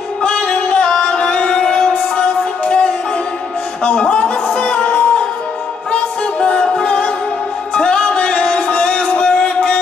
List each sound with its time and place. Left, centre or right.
0.2 s music: centre